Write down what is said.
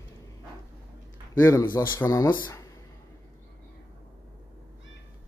Bu yerimiz oshxonamiz.